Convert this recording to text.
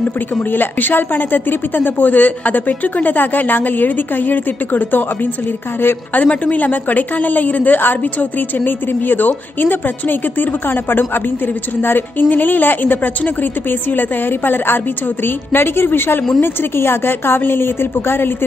கண்டுபிடிக்க முடியல. விஷால் பணத்தை திருப்பி தந்த போது அதை பெற்றுக்கொண்டதாக நாங்கள் எழுதி கையெழுத்திட்டு கொடுத்தோம் அப்படின்னு சொல்லியிருக்காரு. அது மட்டும் இல்லாம கொடைக்கானல்ல இருந்து ஆர்பி சௌத்ரி சென்னை திரும்பியதோ இந்த பிரச்சனைக்கு தீர்வு காணப்படும் அப்படின்னு தெரிவிச்சிருந்தாரு. இந்த நிலையில இந்த பிரச்சனை குறித்து பேசியுள்ள தயாரிப்பாளர் ஆர்பி சௌத்ரி, நடிகர் விஷால் முன்னெச்சரிக்கையாக காவல் நிலையத்தில் புகார் அளித்து